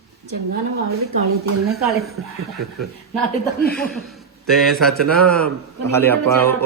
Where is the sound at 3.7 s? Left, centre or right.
Centre.